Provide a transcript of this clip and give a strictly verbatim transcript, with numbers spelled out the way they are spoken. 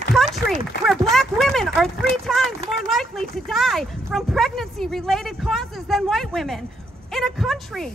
Country where black women are three times more likely to die from pregnancy-related causes than white women. In a country